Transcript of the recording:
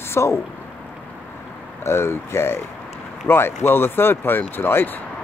Soul. Okay. Right, well, the third poem tonight.